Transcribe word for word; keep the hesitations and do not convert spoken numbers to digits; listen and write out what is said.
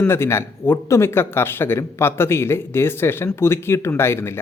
എന്നതിനാൽ ഒട്ടുമിക്ക കർഷകരും പദ്ധതിയിലെ രജിസ്ട്രേഷൻ പുതുക്കിയിട്ടുണ്ടായിരുന്നില്ല.